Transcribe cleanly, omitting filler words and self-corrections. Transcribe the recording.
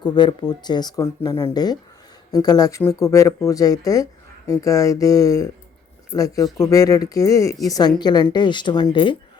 కుబేర పూజ చేసుకుంటున్నానండి. ఇంకా లక్ష్మీ కుబేర పూజ అయితే ఇంకా ఇది లైక్ కుబేరుడికి ఈ సంఖ్యలు అంటే ఇష్టం అండి.